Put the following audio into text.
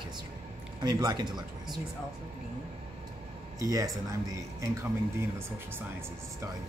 History. I mean, Black intellectual history. He's also dean. Yes, and I'm the incoming dean of the social sciences starting